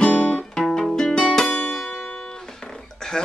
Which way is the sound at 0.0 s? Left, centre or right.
Left.